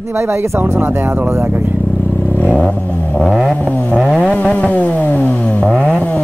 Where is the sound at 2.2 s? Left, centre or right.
Left.